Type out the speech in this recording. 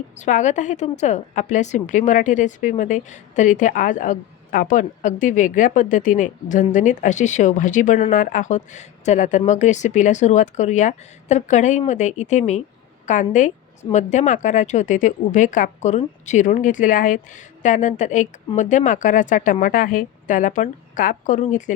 स्वागत आहे तुमचं आपल्या सिम्पली मराठी रेसिपीमध्ये. तर इथे आज आपण अगदी वेगळ्या पद्धतीने झणझणीत अशी शेवभाजी बनवणार आहोत. चला तर मग रेसिपीला सुरुवात करूया. तर कढईमध्ये इथे मी कांदे मध्यम आकाराचे होते ते उभे काप करून चिरून घेतलेले आहेत. त्यानंतर एक मध्यम आकाराचा टमाटा आहे, त्याला पण काप करून घेतलेला.